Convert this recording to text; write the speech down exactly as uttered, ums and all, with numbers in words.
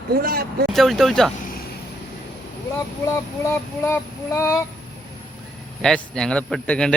വിളിച്ചോ വിളിച്ചോ വിളിച്ചോ. യെസ്, ഞങ്ങളിപ്പോ ഇട്ടിട്ടുണ്ട്.